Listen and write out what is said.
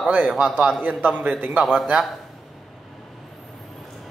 Có thể hoàn toàn yên tâm về tính bảo mật nhé.